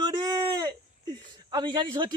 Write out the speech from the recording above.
রে। আমি জানি সত্যি।